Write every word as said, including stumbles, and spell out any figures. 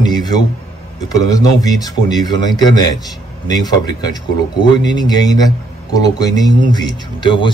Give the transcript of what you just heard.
Eu pelo menos não vi disponível na internet. Nem o fabricante colocou, nem ninguém ainda colocou em nenhum vídeo. Então eu vou